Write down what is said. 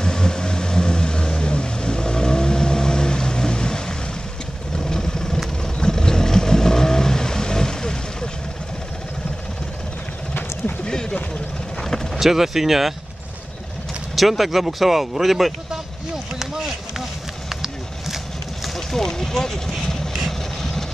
Че за фигня, а? Че он так забуксовал? Вроде бы... Там ил, понимаешь? Ну что, он не платит?